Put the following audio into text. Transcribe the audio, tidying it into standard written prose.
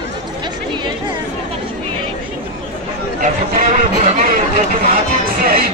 الفقراوي بن عمر عتيق سعيد.